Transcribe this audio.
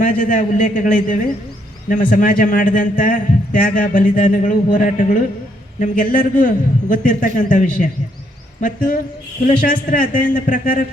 ಸಮಾಜದ ಉಲ್ಲೇಖಗಳಿದ್ದಾವೆ. ನಮ್ಮ ಸಮಾಜ ಮಾಡಿದಂಥ ತ್ಯಾಗ, ಬಲಿದಾನಗಳು, ಹೋರಾಟಗಳು ನಮಗೆಲ್ಲರಿಗೂ ಗೊತ್ತಿರ್ತಕ್ಕಂಥ ವಿಷಯ. ಮತ್ತು ಕುಲಶಾಸ್ತ್ರ ಅಧ್ಯಯನದ ಪ್ರಕಾರ.